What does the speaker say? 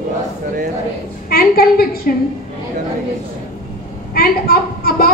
Courage and conviction and up above.